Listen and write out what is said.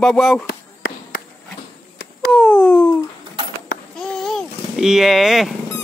बाबू आओ। ये।